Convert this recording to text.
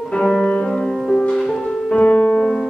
(no speech)